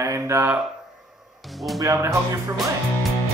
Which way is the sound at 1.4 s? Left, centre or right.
Centre.